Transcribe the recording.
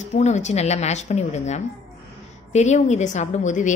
ஸ்பூனை வச்சு நல்லா மேஷ் பண்ணி விடுங்க. பெரியவங்க இதை சாப்பிடும்போது.